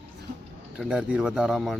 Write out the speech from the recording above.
2026ஆம்.